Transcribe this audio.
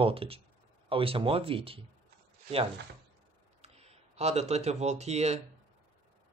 Voltage أو يسموها VT. يعني هذا أعطيته فولتية.